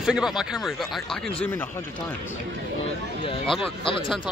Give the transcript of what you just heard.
Thing about my camera is that I can zoom in 100 times. Yeah. I'm at 10 times.